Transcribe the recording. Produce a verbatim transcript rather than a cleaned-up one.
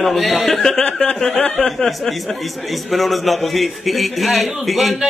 On his knuckles. He, he, he, he spin on his knuckles. He he he he he.